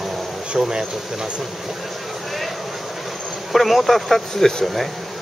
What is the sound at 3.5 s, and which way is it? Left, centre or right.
Speech, centre.